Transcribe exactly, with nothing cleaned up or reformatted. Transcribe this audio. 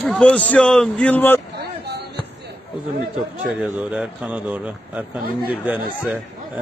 Bir pozisyon Yılmaz. Uzun bir top içeriye doğru, Erkan'a doğru. Erkan indirdi Enes'e.